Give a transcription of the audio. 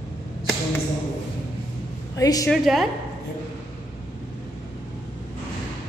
This one is not working. Are you sure, Dad? Yep.